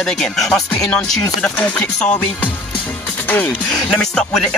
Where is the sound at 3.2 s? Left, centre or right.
Left.